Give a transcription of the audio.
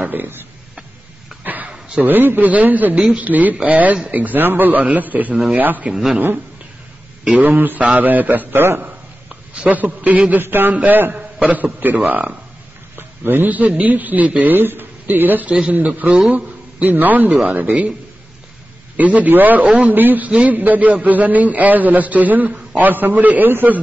Dualities. So when he presents a deep sleep as example or illustration, then we ask him, Nanu, evam sadhayatastava swasuptihi drishtanta parasuptirva. When you say deep sleep is the illustration to prove the non-duality, is it your own deep sleep that you are presenting as illustration or somebody else's